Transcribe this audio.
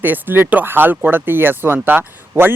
ಎಷ್ಟು ಲೀಟ್ರು ಹಾಲು ಕೊಡತ್ತೆ ಈ ಹಸು ಅಂತ. ಒಳ್ಳೆ.